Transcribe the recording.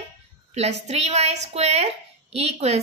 plus 3y square equals.